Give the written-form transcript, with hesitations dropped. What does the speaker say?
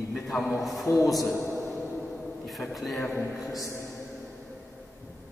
Die Metamorphose, die Verklärung Christi.